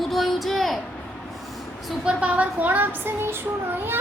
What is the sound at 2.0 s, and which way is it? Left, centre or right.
Speech, centre.